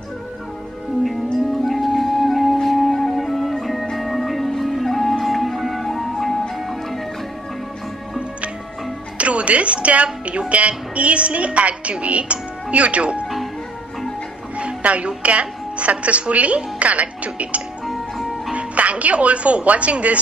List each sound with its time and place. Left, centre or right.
1.0 s music: centre
9.2 s a woman's voice: right
14.6 s speech: right
17.8 s music: centre
18.5 s speech: right